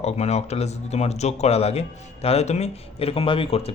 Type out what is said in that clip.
মানে অক্টালে যদি তোমার যোগ করা লাগে তাহলে তুমি এরকমভাবেই করতে।